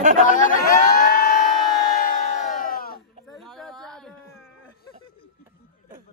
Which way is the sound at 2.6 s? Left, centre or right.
Left.